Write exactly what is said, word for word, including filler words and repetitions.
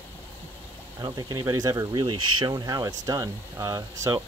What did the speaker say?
I don't think anybody's ever really shown how it's done. Uh, so.